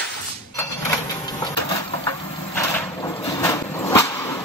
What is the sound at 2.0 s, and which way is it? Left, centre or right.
Vehicle, centre.